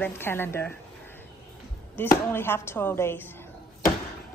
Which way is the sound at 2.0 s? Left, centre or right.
Centre.